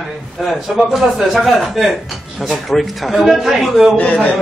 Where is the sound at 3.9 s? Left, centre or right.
Left.